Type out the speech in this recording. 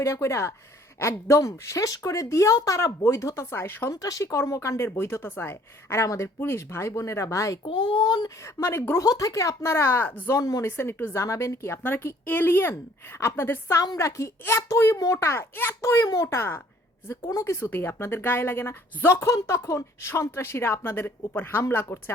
কইরা কইরা একদম শেষ করে দিয়েও তারা বৈধতা চায়, সন্ত্রাসী কর্মকাণ্ডের বৈধতা চায়। আর আমাদের পুলিশ ভাই বোনেরা, ভাই কোন মানে গ্রহ থেকে আপনারা জন্ম নিছেন একটু জানাবেন কি? আপনারা কি এলিয়েন? আপনাদের চামড়া কি এতই মোটা, এতই মোটা যে কোনো কিছুতেই আপনাদের গায়ে লাগে না? যখন তখন সন্ত্রাসীরা আপনাদের উপর হামলা করছে।